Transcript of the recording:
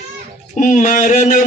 మరణం.